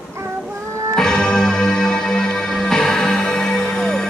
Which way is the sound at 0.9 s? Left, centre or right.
Centre.